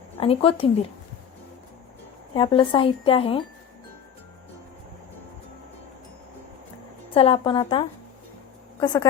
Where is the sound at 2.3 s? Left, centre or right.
Centre.